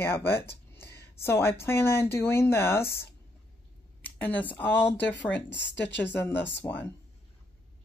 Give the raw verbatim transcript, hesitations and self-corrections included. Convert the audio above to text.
Have it. So I plan on doing this, and it's all different stitches in this one.